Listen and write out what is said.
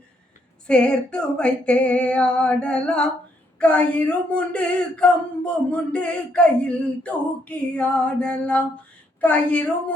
சேர்த்து வைத்தே ஆடலாம். கயிறும் உண்டு கம்பும் உண்டு கையில் தூக்கி ஆடலாம். கயிறும்.